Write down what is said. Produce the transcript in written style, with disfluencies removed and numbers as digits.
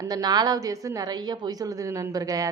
அந்த 4வது எஸ் நிறைய பொய் சொல்லுது நண்பர்களே.